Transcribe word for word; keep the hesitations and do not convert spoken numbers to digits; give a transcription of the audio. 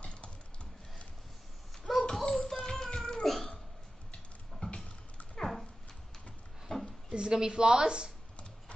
Smoke over! This is gonna be flawless.